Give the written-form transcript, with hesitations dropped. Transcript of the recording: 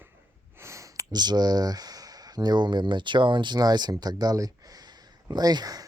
Że nie umiemy ciąć z Nice'em i tak dalej. No i